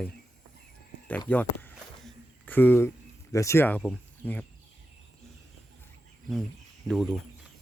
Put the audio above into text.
แตกยอด คือเหลือเชื่อครับผมนี่ครับ นี่ดูดู